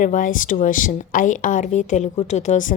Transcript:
Revised version IRV Telugu 2000.